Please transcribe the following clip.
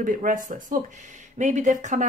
Bit restless. Look, maybe they've come